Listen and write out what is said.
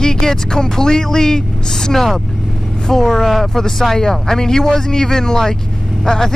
He gets completely snubbed for the Cy Young. I mean, he wasn't even like, I think.